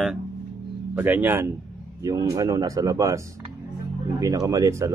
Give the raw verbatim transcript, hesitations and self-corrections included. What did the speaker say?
Pag ganyan, yung ano nasa labas, yung pinakamaliit sa loob.